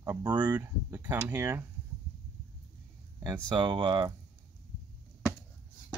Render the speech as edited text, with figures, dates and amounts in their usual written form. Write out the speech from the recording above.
A brood to come here. And so